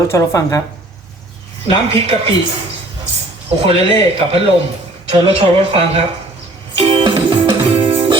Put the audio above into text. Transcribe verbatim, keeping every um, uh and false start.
รถชนรถฟังครับ น้ำพริกกะปิ โอโคเลเล่กับพัดลมชนรถชนรถฟังครับ